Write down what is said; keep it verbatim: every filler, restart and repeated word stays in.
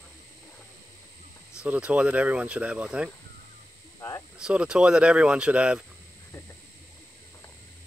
Sort of toy that everyone should have, I think. Hey? Sort of toy that everyone should have.